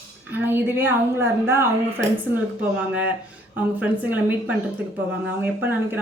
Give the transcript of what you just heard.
ஆனால் இதுவே அவங்களா இருந்தால் அவங்க ஃப்ரெண்ட்ஸுங்களுக்கு போவாங்க, அவங்க ஃப்ரெண்ட்ஸுங்களை மீட் பண்ணுறதுக்கு போவாங்க. அவங்க எப்போ நினைக்கிறாங்க.